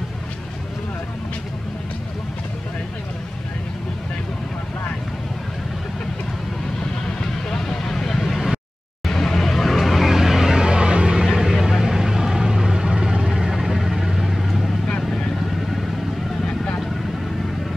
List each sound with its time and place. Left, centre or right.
7.4 s vehicle: centre
9.0 s a sound: centre
10.6 s vehicle: right; by 14.7 s centre
15.0 s vehicle: centre